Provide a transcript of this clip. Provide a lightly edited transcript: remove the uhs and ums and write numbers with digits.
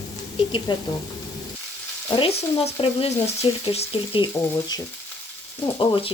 І кип'яток. Рису у нас приблизно стільки ж, скільки й овочів. Ну, овочі.